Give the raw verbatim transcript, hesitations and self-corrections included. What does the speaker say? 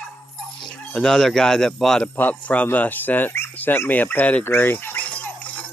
Another guy that bought a pup from us sent, sent me a pedigree.